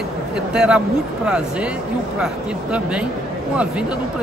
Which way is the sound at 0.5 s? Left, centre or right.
Centre.